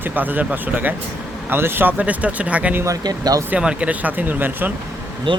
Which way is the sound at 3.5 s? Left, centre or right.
Right.